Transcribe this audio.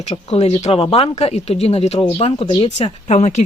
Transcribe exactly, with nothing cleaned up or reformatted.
Коли літрова банка, і тоді на літрову банку дається певна кількість.